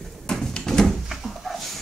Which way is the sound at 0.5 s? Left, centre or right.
Centre.